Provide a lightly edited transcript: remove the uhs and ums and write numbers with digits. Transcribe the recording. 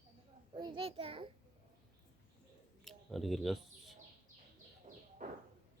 নারিকেল গাছ।